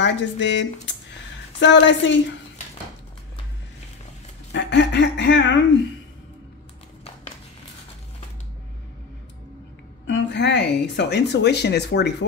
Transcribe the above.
I just did. So let's see. Okay, so intuition is 44.